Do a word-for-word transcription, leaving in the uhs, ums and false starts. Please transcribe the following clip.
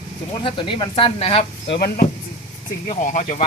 สมมติถ้าตัวนี้มันสั้นนะครับ เออมันสิ่งที่ของเขาจะวาง